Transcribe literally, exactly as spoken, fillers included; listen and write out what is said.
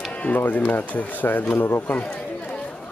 لو جی، میں ایتھے شاید مینوں روکن۔